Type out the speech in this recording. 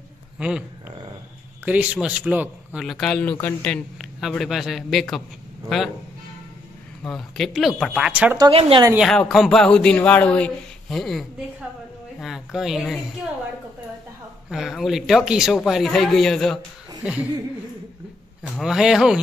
Christmas blog એટલે કાલનું content આપણી પાસે બેકઅપ. હા, કેટલું પણ પાછળ તો કેમ જાણે ત્યાં ખંભા સુધીને વાળ હોય. દેખાવાનું હોય. હા, કઈ નહીં. કેવા વાળ કપાવ્યા હતા? હા, ઓલી ટકી સોપારી થઈ ગઈ હતો. હવે હું.